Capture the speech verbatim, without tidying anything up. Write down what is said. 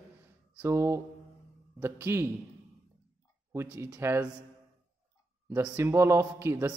So the key which it has, the symbol of key, the.